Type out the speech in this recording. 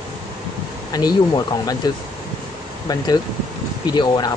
อันนี้อยู่โหมดของบันทึกวิดีโอนะครับ